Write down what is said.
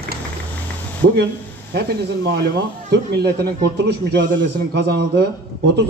Bugün hepinizin malumu Türk milletinin kurtuluş mücadelesinin kazanıldığı 30